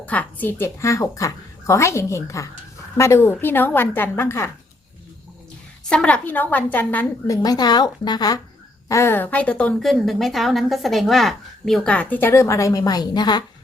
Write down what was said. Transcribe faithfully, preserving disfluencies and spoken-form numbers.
ค่ะ สี่เจ็ดห้าหก ค่ะ ขอให้เฮงๆค่ะ มาดูพี่น้องวันจันทร์บ้างค่ะ สำหรับพี่น้องวันจันทร์นั้นหนึ่งไม้เท้านะคะ เออไพ่ตัวตนขึ้นหนึ่งไม้เท้านั้นก็แสดงว่ามีโอกาสที่จะเริ่มอะไรใหม่ ๆ นะคะ